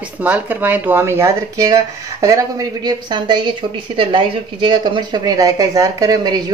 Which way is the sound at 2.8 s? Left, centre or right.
Right.